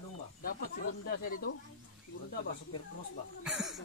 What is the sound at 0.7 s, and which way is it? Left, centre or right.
Speech, left.